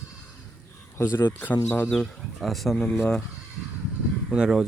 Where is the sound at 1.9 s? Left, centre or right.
Centre.